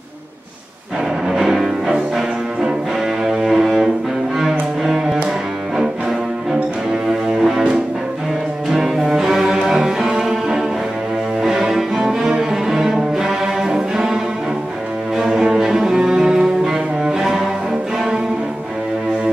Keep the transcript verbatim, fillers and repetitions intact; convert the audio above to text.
(no speech)